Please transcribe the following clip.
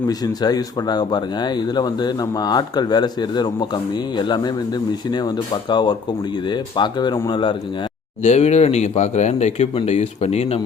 மிஷின்ஸை use பண்ணுறாங்க பாருங்கள். இதில் வந்து நம்ம ஆட்கள் வேலை செய்கிறது ரொம்ப கம்மி. எல்லாமே வந்து மிஷினே வந்து பக்காவாக ஒர்க்கும் முடிக்குது. பார்க்கவே ரொம்ப நல்லா இருக்குங்க. இந்த வீடியோவில் நீங்கள் பார்க்குற இந்த எக்யூப்மெண்ட்டை யூஸ் பண்ணி நம்ம